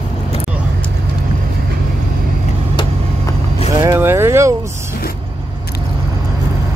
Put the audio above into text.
And there he goes.